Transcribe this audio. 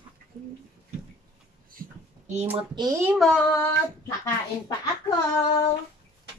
Imot-imot! Kakain pa ako!